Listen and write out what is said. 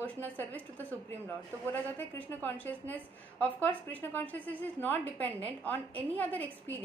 Devotional service to the Supreme Lord. तो बोला जाता है Krishna consciousness, of course Krishna consciousness is not dependent on any other experience.